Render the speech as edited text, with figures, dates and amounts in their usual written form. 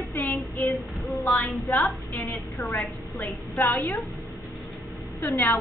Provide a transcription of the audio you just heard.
Everything is lined up in its correct place value. So now